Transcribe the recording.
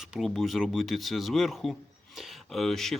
Спробую зробити це зверху. Ще